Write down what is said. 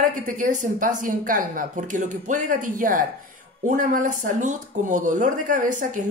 Para que te quedes en paz y en calma, porque lo que puede gatillar una mala salud como dolor de cabeza, que es